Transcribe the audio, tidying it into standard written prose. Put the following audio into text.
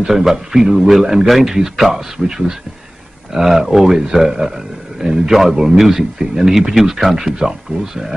Something about freedom of will and going to his class, which was always an enjoyable, amusing thing, and he produced counterexamples.